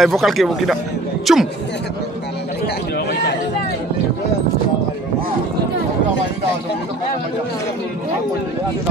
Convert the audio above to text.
Vocal ke o kiina cum.